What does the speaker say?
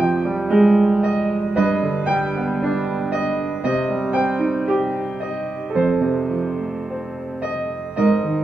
(no speech)